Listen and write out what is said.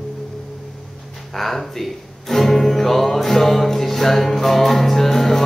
3 4ขอโทษที่ฉันบอกเธอ